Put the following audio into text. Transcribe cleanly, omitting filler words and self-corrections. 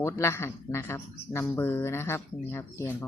ดรหัสนะครับ number นะครับนี่ครับเหรียญของ